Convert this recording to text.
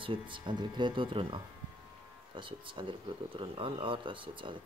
Switch until gray to turn off. Touch switch until blue to turn on or touch switch until.